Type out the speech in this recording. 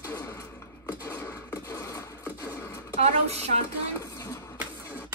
Auto shotgun.